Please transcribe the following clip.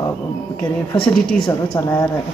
के अरे फेसिलिटिजहरू चलाएर।